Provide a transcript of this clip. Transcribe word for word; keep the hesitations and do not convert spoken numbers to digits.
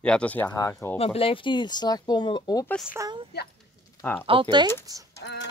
Ja, het is ja haar geholpen. Maar blijft die slagbomen openstaan? Ja. Ah, oké. Altijd?